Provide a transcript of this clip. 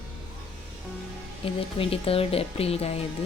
ಇದು 23 ಏಪ್ರಿಲ್ಗಾಯದು.